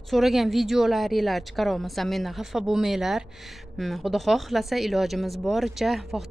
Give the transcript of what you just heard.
So'ragan videolaringlar chiqara olmasam, mendan xafa bo'lmanglar. Xudo xohlasa, ilojimiz boricha vaqt.